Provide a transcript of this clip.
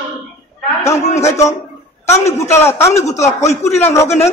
Tamo bumung khai tong? Tamni gutala, tamni gutala, koi koti rang rokhe nwng?